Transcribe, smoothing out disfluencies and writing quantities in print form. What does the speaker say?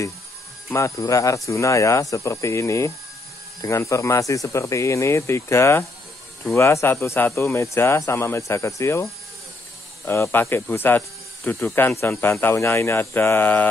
Madura Arjuna ya, seperti ini. Dengan formasi seperti ini, 3, 2, 1, 1 meja sama meja kecil. Pakai busa dudukan dan bantalnya ini ada.